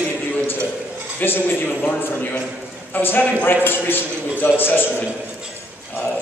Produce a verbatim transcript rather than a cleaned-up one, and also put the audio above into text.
Of you and to visit with you and learn from you. And I was having breakfast recently with Doug Sesselman. Uh,